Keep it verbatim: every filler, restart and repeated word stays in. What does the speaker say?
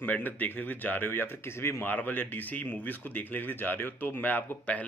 Madness देखने के लिए जा रहे हो या फिर किसी भी मार्वल या डीसी मूवीज को देखने के लिए जा रहे हो, तो मैं आपको पहले।